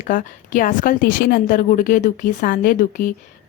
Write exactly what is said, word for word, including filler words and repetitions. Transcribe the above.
का की आजकाल तिशीनंतर गुडघेदुखी, सांधेदुखी.